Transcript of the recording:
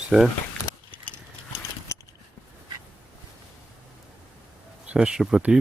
Все. Все, що потрібно.